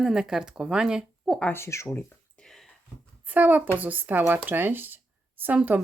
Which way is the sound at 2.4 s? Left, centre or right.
Centre.